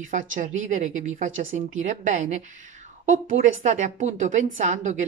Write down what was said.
Faccia ridere, che vi faccia sentire bene, oppure state appunto pensando che